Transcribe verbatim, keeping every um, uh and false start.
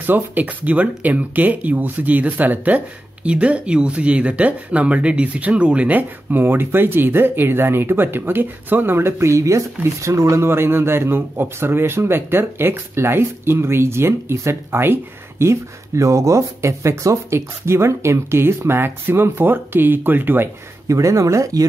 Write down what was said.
Of X given M K use ചെയ്ത സ്ഥലത്ത് ഇത് യൂസ് ചെയ്തിട്ട് നമ്മളുടെ ഡിസിഷൻ റൂളിനെ മോഡിഫൈ ചെയ്ത് എഴുതാനായിട്ട് പറ്റും. ഓക്കെ, സോ നമ്മളുടെ previous decision rule എന്ന് പറയുന്നത് എന്തായിരുന്നു? Observation vector X lies in region Z I if log of F X of X given M K is maximum for k equal to i. ഇവിടെ നമ്മൾ ഈ